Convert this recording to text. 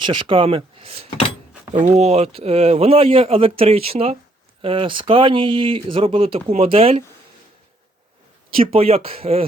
Чашками. От. Вона є електрична. Сканії зробили таку модель, типу як.